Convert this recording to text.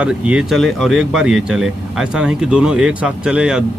ये चले और एक बार ये चले। ऐसा नहीं कि दोनों एक साथ चले या।